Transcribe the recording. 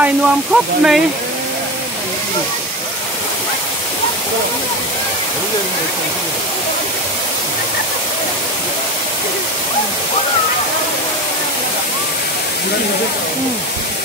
Ai nuam khawp mai.